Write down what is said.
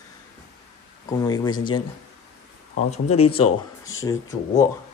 共用一个卫生间。好，从这里走是主卧。